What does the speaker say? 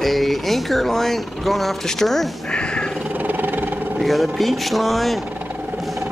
A anchor line going off the stern. We got a beach line.